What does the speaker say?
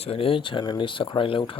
ဆိုရင် channel လေး subscribe လုပ်ထား။